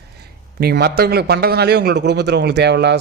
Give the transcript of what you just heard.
நீங்கள் மற்றவங்களுக்கு பண்ணுறதுனாலே உங்களோட குடும்பத்தில் உங்களுக்கு தேவையில்லாத.